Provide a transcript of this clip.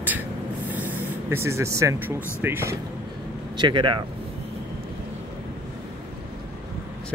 This is a central station. Check it out.